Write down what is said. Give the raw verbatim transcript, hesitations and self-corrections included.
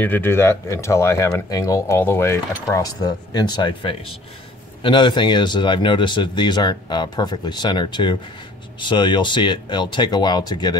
To do that until I have an angle all the way across the inside face. Another thing is, is I've noticed that these aren't uh, perfectly centered too, so you'll see it, it'll take a while to get it.